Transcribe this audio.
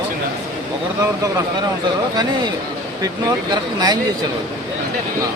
ఒకరి తర్వాత ఒకరు వస్తూనే ఉంటారు, కానీ పెట్టిన వాళ్ళు కరెక్ట్ న్యాయం చేశారు వాళ్ళు.